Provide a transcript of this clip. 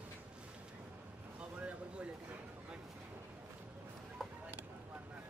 খবরের আবার মহিলা।